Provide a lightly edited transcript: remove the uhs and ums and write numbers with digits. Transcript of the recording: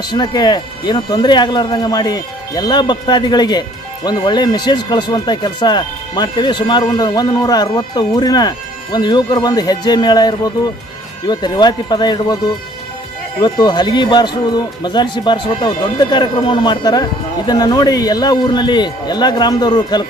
ದರ್ಶನಕ್ಕೆ ಏನು ತೊಂದರೆ ಆಗಲಾರ್ದಂಗೆ ಮಾಡಿ ಎಲ್ಲ ಭಕ್ತಾದಿಗಳಿಗೆ ಒಂದು ಒಳ್ಳೆಯ ಮೆಸೇಜ್ ಕಳಿಸುವಂಥ ಕೆಲಸ ಮಾಡ್ತೀವಿ. ಸುಮಾರು 160 ಊರಿನ ಒಂದು ಯುವಕರು ಬಂದು ಹೆಜ್ಜೆ ಮೇಳ ಇರ್ಬೋದು, ಇವತ್ತು ರಿವಾತಿ ಪದ ಇಡ್ಬೋದು, ಇವತ್ತು ಹಲಗಿ ಬಾರಿಸುವುದು, ಮಜಾಲಿಸಿ ಬಾರಿಸುವಂಥ ದೊಡ್ಡ ಕಾರ್ಯಕ್ರಮವನ್ನು ಮಾಡ್ತಾರೆ. ಇದನ್ನು ನೋಡಿ ಎಲ್ಲ ಊರಿನಲ್ಲಿ ಎಲ್ಲ ಗ್ರಾಮದವರು.